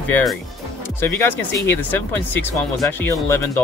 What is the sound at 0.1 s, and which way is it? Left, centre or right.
Speech, centre.